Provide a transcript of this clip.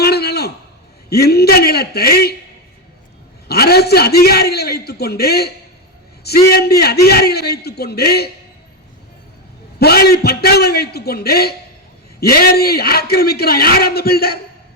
நிலம். இந்த நிலத்தை அரசு அதிகாரிகளை வைத்துக் கொண்டு, சிஎம்டி அதிகாரிகளை வைத்துக் கொண்டு, போலி பட்டாவை வைத்துக் கொண்டு ஏரியை ஆக்கிரமிக்கிறான். யார் அந்த பில்டர்?